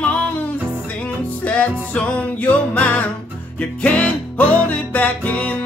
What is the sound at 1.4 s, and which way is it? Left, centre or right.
Music, left.